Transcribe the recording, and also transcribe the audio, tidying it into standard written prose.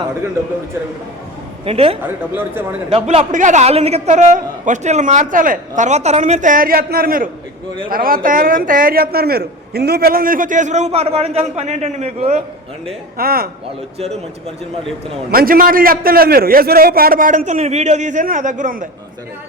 అడగండి, డబ్బులు ఎవరు ఇచ్చారు? ఏంటి? అడగ, డబ్బులు ఎవరు ఇచ్చారు అడగండి. డబ్బులు అప్పుడు కాదు, వాళ్ళు ఎందుకు ఇస్తారు? ఫస్ట్ వీళ్ళు మార్చాలి, తర్వాత తరాన్ని మీరు తయారు చేస్తున్నారు. మీరు తర్వాత తయారు చేస్తున్నారు. మీరు హిందూ పిల్లల్ని తీసుకొచ్చి యేసు ప్రభు పాట పాడించాల్సిన పని ఏంటండి మీకు? అండి, వాళ్ళు వచ్చారు, మంచి మంచి మాట చెప్తున్నాం. మంచి మాటలు చెప్తలేదు మీరు. యేసుప్రభు పాట పాడంతో నేను వీడియో తీసాను, నా దగ్గర ఉంది. సరే.